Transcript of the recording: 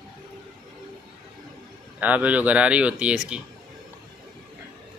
यहाँ पे जो गरारी होती है इसकी।